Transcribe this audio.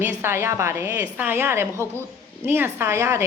နင်စာရပါတယ်စာရတယ်မဟုတ်ဘူးနင်ကစာရတယ်။